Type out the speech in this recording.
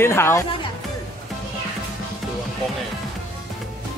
好。完工哎。